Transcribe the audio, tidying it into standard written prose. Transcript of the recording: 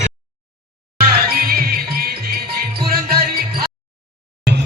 Purandari.